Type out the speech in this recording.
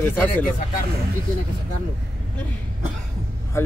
Aquí tiene que sacarlo, aquí tiene que sacarlo.